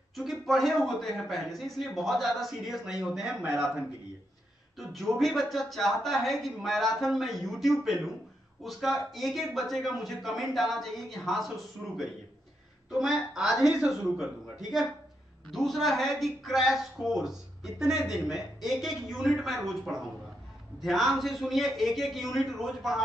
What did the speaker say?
क्योंकि पढ़े होते हैं पहले से, इसलिए बहुत ज्यादा सीरियस नहीं होते हैं मैराथन के लिए। तो जो भी बच्चा चाहता है कि मैराथन मैं यूट्यूब पे लूं, उसका एक एक बच्चे का मुझे कमेंट आना चाहिए कि हाँ सर शुरू करिए, तो मैं आज ही से शुरू कर दूंगा, ठीक है। दूसरा है कि क्रैश कोर्स, इतने दिन में एक एक यूनिट मैं रोज पढ़ाऊंगा। ध्यान से सुनिए, एक एक यूनिट रोज पढ़ाऊंगा।